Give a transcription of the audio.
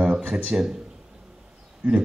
Chrétienne. Une